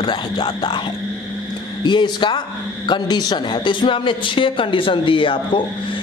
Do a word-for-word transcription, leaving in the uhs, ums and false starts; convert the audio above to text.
रह जाता है। ये इसका कंडीशन है। तो इसमें हमने छह कंडीशन दी है आपको।